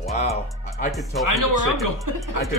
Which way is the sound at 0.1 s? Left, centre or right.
Centre.